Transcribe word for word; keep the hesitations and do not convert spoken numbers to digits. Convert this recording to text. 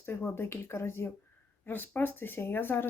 Встигла декілька разів розпастися, і я зараз.